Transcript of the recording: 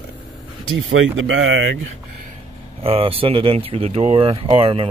Deflate the bag. Send it in through the door. Oh, I remember.